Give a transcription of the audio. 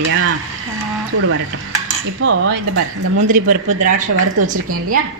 இல்லையா, சூடு வரட்டும். இப்போது இந்த பாரு, இந்த முந்திரி பருப்பு திராட்சை வறுத்து வச்சுருக்கேன் இல்லையா?